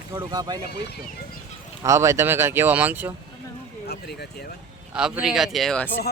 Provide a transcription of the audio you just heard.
થોડુંક આ ભાઈને પૂછતો. હા ભાઈ, તમે કાંઈ કહેવા માંગશો? આફ્રિકાથી આવ્યા. આફ્રિકાથી આવ્યા છે.